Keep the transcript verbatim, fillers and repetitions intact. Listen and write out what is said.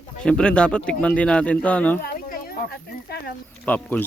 Siyempre dapat tikman din natin to, no? Popcorn.